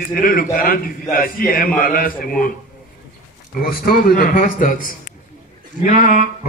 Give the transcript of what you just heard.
Serai le garant du village. S'il y a un malheur, c'est moi. I was told in the past that Nya.